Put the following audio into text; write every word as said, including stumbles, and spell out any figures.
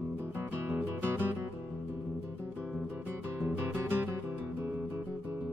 (no speech)